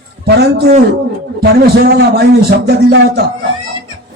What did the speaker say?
परंतु परमेश्वराला बाईने शब्द दिला होता.